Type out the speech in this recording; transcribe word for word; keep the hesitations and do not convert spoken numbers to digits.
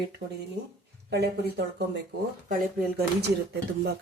ಇಟ್ಕೊಂಡಿದ್ದೀನಿ. ಕಡಲೆಪುರಿ ತೊಳ್ಕೊಬೇಕು. ಕಡಲೆಪುರಿಯಲ್ಲಿ ಗಲೀಜಿರುತ್ತೆ ತುಂಬ.